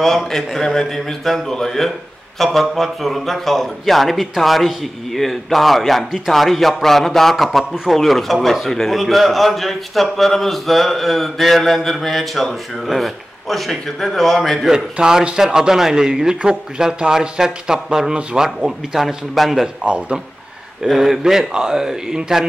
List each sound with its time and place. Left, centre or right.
0.0 s a man's voice: centre
14.7 s a man's voice: centre
18.9 s a man's voice: centre
19.8 s speech: right
20.8 s a man's voice: centre